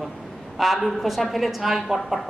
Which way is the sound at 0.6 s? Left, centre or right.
Centre.